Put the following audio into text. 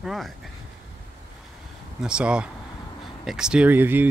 Right, that's our exterior view.